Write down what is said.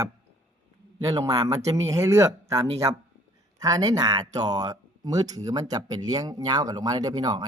เลื่อนลงมามันจะมีให้เลือกตามนี้ครับ ถ้าในหน้าจอมือถือมันจะเป็นเลี้ยงยาวกันลงมาเลยเด้อพี่น้อง